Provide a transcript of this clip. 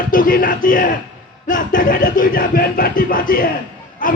ভর্তুকি না দিয়ে রাস্তাঘাটে দুইটা ভ্যান পার্টি পাঠিয়ে।